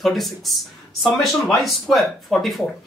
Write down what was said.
36. Summation y square 44.